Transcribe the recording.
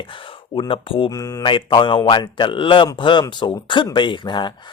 อุณหภูมิในตอนกลางวันจะเริ่มเพิ่มสูงขึ้นไปอีกนะฮะ